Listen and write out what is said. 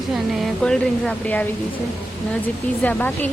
છે અને cold drinks આપણી આવી ગઈ છે અને હજી પીઝા બાકી.